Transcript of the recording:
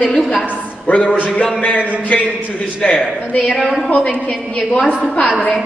De Lucas, where there was a young man who came to his dad. Donde era un joven quien llegó a su padre.